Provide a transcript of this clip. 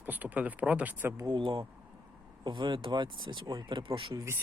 Поступили в продаж. Це було в 20, ой, перепрошую,